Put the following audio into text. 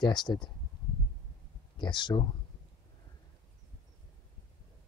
Tested. Guess so.